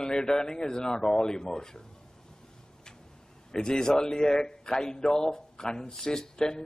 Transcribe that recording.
Turning is not all emotion. It is only a kind of consistent